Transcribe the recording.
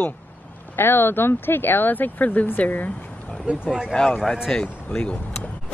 L, don't take L. It's like for loser. He takes L's, I take legal.